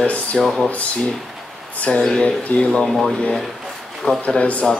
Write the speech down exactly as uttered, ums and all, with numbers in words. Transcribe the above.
З цього всі, це є тіло моє, котре за